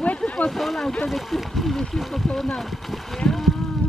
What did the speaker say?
Waiting for so long, so they keep for so long. Yeah.